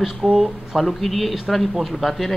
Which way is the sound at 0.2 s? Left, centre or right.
Centre.